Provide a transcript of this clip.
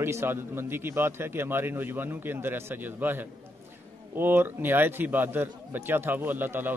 बड़ी सादतमंदी की बात है कि हमारे नौजवानों के अंदर ऐसा जज्बा है और निहायत ही बहादुर बच्चा था वो। अल्लाह ताला।